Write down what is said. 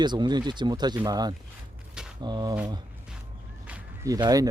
위에서 공중에 찍지 못하지만 이 라인을.